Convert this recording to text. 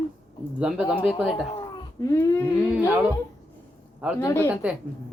ಗೊಂಬೆ ಗೊಂಬೆ ಒಂದಿಟ. ಅವಳು ಅವಳು ತಿನ್ಬೇಕಂತೆ.